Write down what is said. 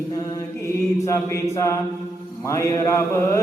गीचा पेचा मायराब.